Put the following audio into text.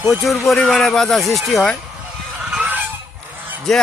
প্রচুর পরিমাণে বাধা সৃষ্টি হয়। যে।